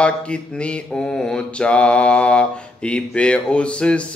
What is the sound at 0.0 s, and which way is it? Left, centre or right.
Mantra, left.